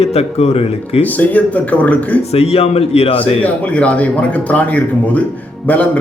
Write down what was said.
செய்யத்தக்கவர்களுக்கு செய்யத்தக்கவர்களுக்கு செய்யாமல் இராதே. செய்யாமல் இராதே. உனக்கு திராணி இருக்கும்போது, பலன்.